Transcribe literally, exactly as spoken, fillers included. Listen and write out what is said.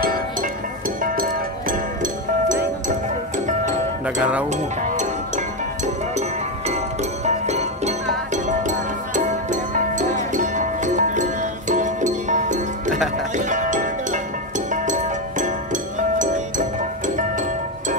Nagaraw mo.